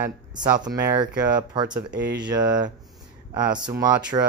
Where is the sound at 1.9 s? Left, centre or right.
Right.